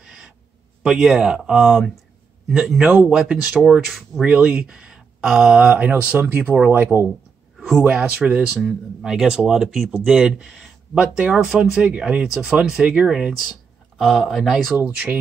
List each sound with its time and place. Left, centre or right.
0.0 s gasp: centre
0.8 s a man's voice: centre
3.8 s speech: centre
4.2 s speech: centre
6.4 s speech: right
7.5 s a sound: centre
7.8 s speech: centre
13.9 s speech: centre